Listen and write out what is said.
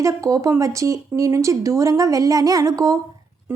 కోపం వచ్చి నీ నుంచి దూరంగా వెళ్ళానే అనుకో.